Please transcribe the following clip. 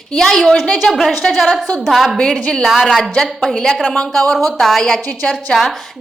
या योजनेच्या भ्रष्टाचारात सुद्धा बीड जिल्हा राज्यात पहिल्या क्रमांकावर होता, याची चर्चा.